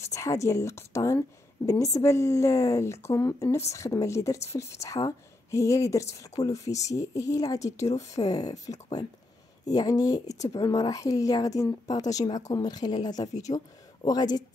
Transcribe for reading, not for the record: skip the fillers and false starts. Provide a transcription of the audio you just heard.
الفتحة ديال القفطان. بالنسبة لكم نفس الخدمة اللي درت في الفتحة هي اللي درت في ال col fessier، هي اللي غادي ديروا في الكوام. يعني تبعوا المراحل اللي غادي ن partager معكم من خلال هذا الفيديو وغادي.